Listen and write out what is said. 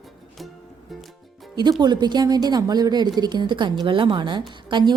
ഇത് പുളിപ്പിക്കാൻ വേണ്ടി നമ്മളിവിടെ എടുത്തിരിക്കുന്നത് കഞ്ഞിവെള്ളമാണ്.